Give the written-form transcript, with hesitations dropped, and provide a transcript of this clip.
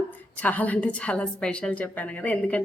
చాలా అంటే చాలా స్పెషల్ చెప్పాను కదా, ఎందుకంటే.